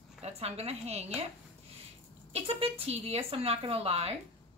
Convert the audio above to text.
That's how I'm going to hang it. It's a bit tedious, I'm not going to lie.